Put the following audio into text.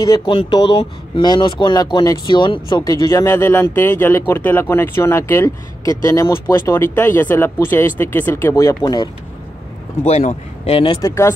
Con todo menos con la conexión, so que yo ya me adelanté, ya le corté la conexión a aquel que tenemos puesto ahorita y ya se la puse a este que es el que voy a poner. Bueno, en este caso.